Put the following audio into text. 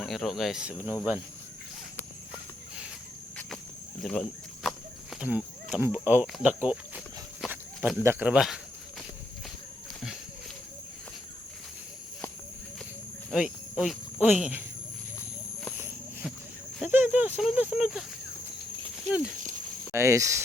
Iro guys, bunuban. Diba, tambo, oh, dako. Pandak ra ba? Uy, uy, uy. Ito, ito, sunod na, sunod na. Sunod. Guys.